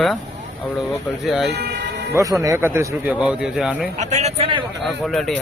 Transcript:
આપણો વકલ છે આ 231 રૂપિયા ભાવ થયો છે આનો. આ ક્વોલિટી.